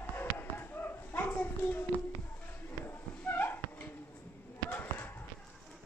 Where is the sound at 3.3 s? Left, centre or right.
Left.